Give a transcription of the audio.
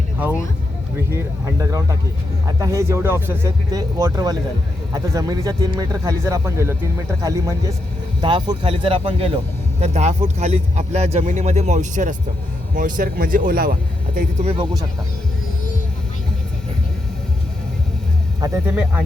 हौद, विहीर, अंडरग्राऊंड टाकी. आता हे जेवढे ऑप्शन्स आहेत ते वॉटरवाले झाले. आता जमिनीच्या 3 मीटर खाली जर आपण गेलो, 3 मीटर खाली म्हणजेच 10 फूट खाली जर आपण गेलो, तर 10 फूट खाली आपल्या जमिनीमध्ये मॉइश्चर असतं. मॉइश्चर म्हणजे ओलावा. आता इथे तुम्ही बघू शकता. आता इथे मी.